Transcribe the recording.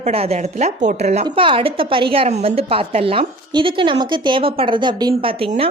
படாத இடத்துல போட்டுடலாம். இப்போ அடுத்த பரிகாரம் வந்து பார்த்தலாம். இதுக்கு நமக்கு தேவைப்படுறது அப்படின்னு பார்த்தீங்கன்னா